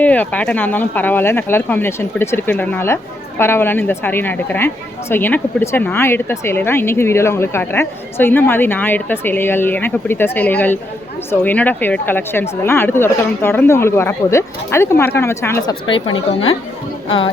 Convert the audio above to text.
பேட்டர்னாக இருந்தாலும் பரவாயில்ல, இந்த கலர் காம்பினேஷன் பிடிச்சிருக்குன்றனால பரவாயில்லன்னு இந்த சாரீ நான் எடுக்கிறேன். ஸோ எனக்கு பிடிச்ச நான் எடுத்த சேலை தான் இன்றைக்கி வீடியோவில் உங்களுக்கு காட்டுறேன். ஸோ இந்த மாதிரி நான் எடுத்த சேலைகள், எனக்கு பிடித்த சேலைகள், ஸோ என்னோடய ஃபேவரட் கலெக்ஷன்ஸ் இதெல்லாம் அடுத்து தொடர்ந்து உங்களுக்கு வரப்போகுது. அதுக்கு மறக்காம நம்ம சேனலை சப்ஸ்கிரைப் பண்ணிக்கோங்க.